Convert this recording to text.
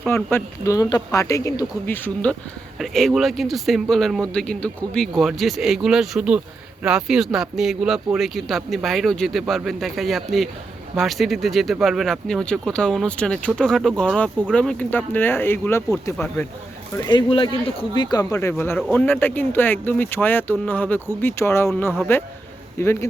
Front part দুটোটা পার্টেই কিন্তু খুবই সুন্দর। আর এইগুলা কিন্তু সিম্পলের মধ্যে কিন্তু খুবই গর্জিয়াস। এইগুলা শুধু রাফ ইউজ না, আপনি এগুলা পরে কিন্তু আপনি বাইরেও যেতে পারবেন। দেখা যায় আপনি ভার্সিটিতে যেতে পারবেন, আপনি হচ্ছে কোথাও অনুষ্ঠানে ছোটোখাটো ঘরোয়া প্রোগ্রামে কিন্তু আপনারা এইগুলা পরতে পারবেন। কারণ এইগুলা কিন্তু খুবই কমফোর্টেবল। আর ওড়নাটা কিন্তু একদমই 6 হাত ওড়না হবে, খুবই চড়া ওড়না হবে। ইভেন কিন্তু।